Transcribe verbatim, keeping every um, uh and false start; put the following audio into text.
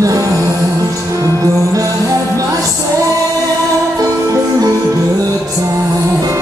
I'm gonna have myself a real good time.